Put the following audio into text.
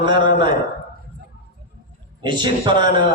होणार नाही. निश्चितपणानं.